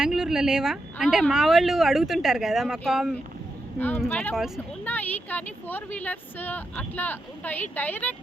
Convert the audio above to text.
బెంగళూరులో లేవా? అంటే మా వాళ్ళు అడుగుతుంటారు కదా, మా మేడం, కాల్స్. ఉన్నాయి కానీ ఫోర్ వీలర్స్ అట్లా ఉంటాయి. డైరెక్ట్.